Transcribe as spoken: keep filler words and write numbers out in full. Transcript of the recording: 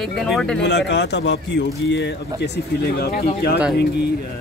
एक दिन और डिले। मुलाकात अब आपकी होगी है, अब कैसी फीलिंग आपकी, क्या कहेंगी?